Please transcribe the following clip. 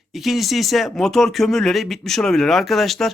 İkincisi ise motor kömürleri bitmiş olabilir arkadaşlar.